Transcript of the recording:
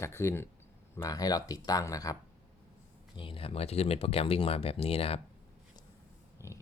จะขึ้น มาให้เราติดตั้งนะครับ นี่นะครับมันก็จะขึ้นเป็นโปรแกรมวิ่งมาแบบนี้นะครับ